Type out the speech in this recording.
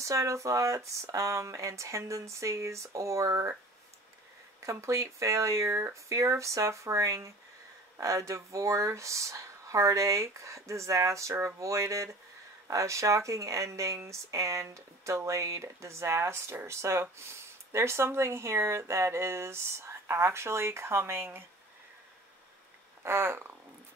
Suicidal thoughts and tendencies, or complete failure, fear of suffering, divorce, heartache, disaster avoided, shocking endings, and delayed disaster. So there's something here that is actually coming.